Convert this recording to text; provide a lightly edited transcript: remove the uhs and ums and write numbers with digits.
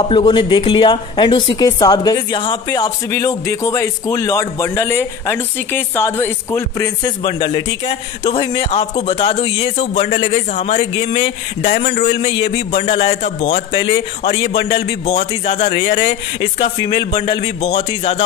आप लोगों ने देख लिया। एंड उसी के साथ गाइस यहाँ पे आप सभी लोग देखो भाई school Lord bundle है एंड उसी के साथ भाई school princess bundle है, ठीक है। तो भाई मैं आपको बता दूं ये सब बंडल है गाइस हमारे गेम में डायमंड रॉयल में ये भी बंडल आया था बहुत पहले और ये बंडल भी बहुत ही ज्यादा रेयर है। इसका फीमेल बंडल भी बहुत ही ज्यादा।